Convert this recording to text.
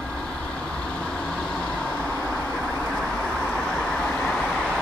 (no speech)